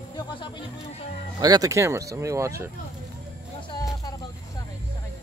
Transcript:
Yung kausapin niyo po yung sa I got the camera. Somebody watch it. Yung sa Carabao dito sa akin, sa kanya.